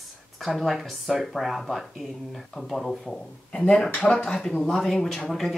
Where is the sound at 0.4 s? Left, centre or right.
Centre.